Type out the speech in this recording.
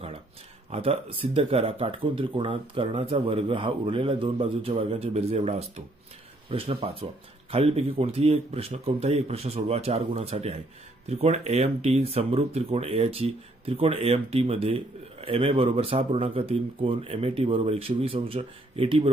काढा. आता सिद्ध करा, काटकोन त्रिकोणात कर्णाचा वर्ग हा उरलेल्या दोन बाजूंच्या वर्गांच्या बेरजे एवढा असतो. प्रश्न पाचवा, खालीलपैकी कोणताही एक प्रश्न सोडवा, 4 गुणांसाठी आहे. त्रिकोण AMT समरूप त्रिकोण AHE. त्रिकोण AMT मध्ये MA बरोबर 6.3 कोन MAT बरोबर 120 अंश, AT.